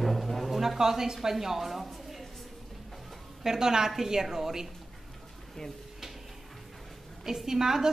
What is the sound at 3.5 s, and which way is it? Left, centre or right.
A woman's voice, centre.